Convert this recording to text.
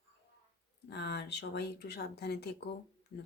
আর সবাই একটু সাবধানে থেকো।